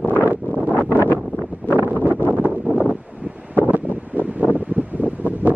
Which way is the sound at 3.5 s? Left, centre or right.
Right.